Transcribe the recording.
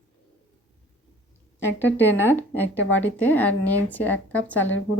একটা টেনার একটা বাটিতে, আর নিয়েছি 1 কাপ চালের গুঁড়ো।